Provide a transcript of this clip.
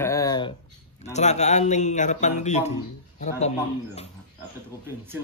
Heeh. Kecelakaan ning ngarepan ku ya di. Ngarep pom. Lho. Tapi tuku bensin.